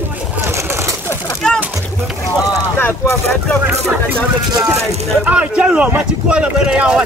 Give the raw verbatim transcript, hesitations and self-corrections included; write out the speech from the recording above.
Alright, General, match corner, brother.